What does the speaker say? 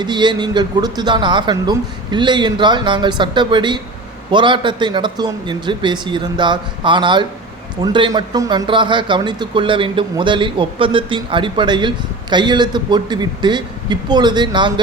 நிதியை நீங்கள் கொடுத்துதான் ஆகண்டும், இல்லை என்றால் நாங்கள் சட்டப்படி போராட்டத்தை நடத்துவோம் என்று பேசியிருந்தார். ஆனால் ஒன்றை மட்டும் நன்றாக கவனித்துக் கொள்ள வேண்டும். முதலில் ஒப்பந்தத்தின் அடிப்படையில் கையெழுத்து போட்டுவிட்டு இப்பொழுது நாங்கள்.